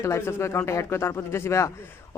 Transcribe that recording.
Live subscribe কাউন্টটা add করে তারপর দিতেছি ভাইয়া।